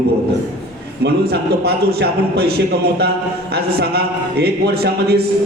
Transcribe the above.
उभं होतं. म्हणून सांगतो, 5 वर्ष आपण पैसे कमवता. असं सांगा, एक वर्षामध्ये.